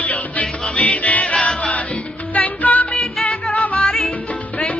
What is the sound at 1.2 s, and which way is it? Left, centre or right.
Music, left.